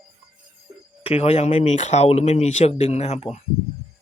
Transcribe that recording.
คือเขายังไม่มีเคราหรือไม่มีเชือกดึงนะครับผม